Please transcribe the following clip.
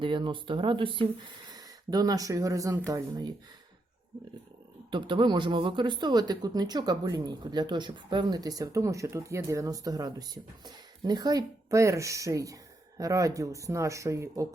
90 градусів до нашої горизонтальної. Тобто ми можемо використовувати кутничок або лінійку для того, щоб впевнитися в тому, що тут є 90 градусів. Нехай перший радіус нашої